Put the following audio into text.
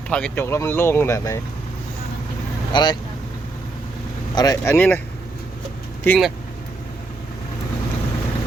ถอดกระจกแล้วมันโล่งขนาดไหน อะไร อะไร อันนี้นะ ทิ้งนะ